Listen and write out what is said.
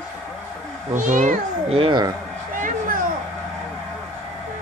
Uh-huh. Yeah.